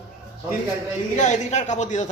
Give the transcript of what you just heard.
তিন বিঘা এদিকটার কাপড় দিয়ে দাও।